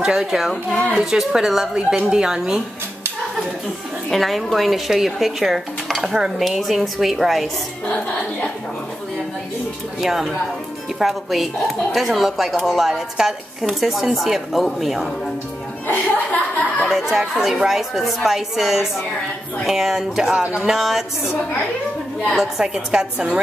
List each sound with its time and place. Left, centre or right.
0.0 s a woman's voice: centre
4.1 s speech: centre
7.8 s music: left
10.0 s speech: centre
15.9 s speech: left
16.9 s a woman's voice: centre
22.3 s a woman's voice: centre